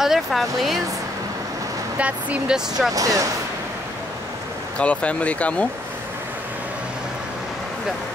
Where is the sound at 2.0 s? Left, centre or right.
Centre.